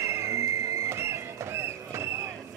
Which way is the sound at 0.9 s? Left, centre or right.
Right.